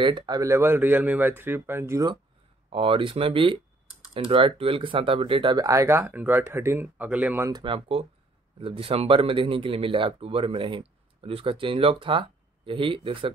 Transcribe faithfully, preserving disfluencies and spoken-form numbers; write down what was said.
Available Realme U I three point zero और इसमें भी एंड्रॉयड ट्वेल्व के साथ अपडेट अब आएगा। एंड्रॉयड थर्टीन अगले मंथ में आपको मतलब दिसंबर में देखने के लिए मिलेगा, अक्टूबर में नहीं। और जिसका चेंज लॉग था यही देख सकते।